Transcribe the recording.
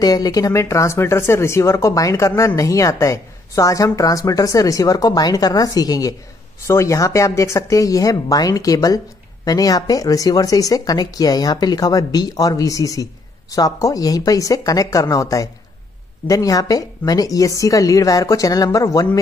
लेकिन हमें ट्रांसमीटर से रिसीवर को बाइंड करना नहीं आता है। सो आज हम ट्रांसमीटर से रिसीवर को बाइंड करना सीखेंगे। सो यहाँ पे आप देख सकते हैं ये है बाइंड केबल। मैंने यहाँ पे रिसीवर से इसे कनेक्ट किया है। यहाँ पे लिखा हुआ है B और VCC। सो आपको यहीं पर इसे कनेक्ट करना होता है। Then यहाँ पे मैंने ESC का लीड वायर को चैनल नंबर 1 में।